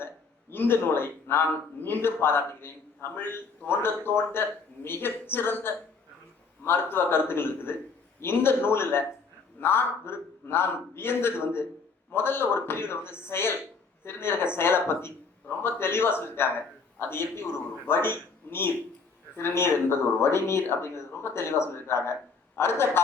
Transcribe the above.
இந்த நூலை நான் மீண்டும் பாராட்டுகிறேன். தமிழ் தோண்ட தோண்ட மிகச்சிறந்த மருத்துவ கருத்துக்கள் இருக்குது. இந்த நூலில் நான் வியந்தது வந்து முதல்ல ஒரு பிரிவுல வந்து செயல், சிறுநீரக செயலை பத்தி ரொம்ப தெளிவா சொல்லியிருக்காங்க. அது எப்படி ஒரு வடி நீர், சிறுநீர் என்பது ஒரு வடிநீர் அப்படிங்கிறது ரொம்ப தெளிவா சொல்லியிருக்காங்க. அடுத்த.